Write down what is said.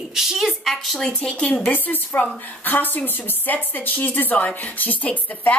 She is actually taking, this is from costumes from sets that she's designed. She takes the fabric.